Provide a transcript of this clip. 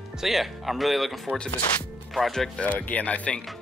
So yeah, I'm really looking forward to this project. Again, I think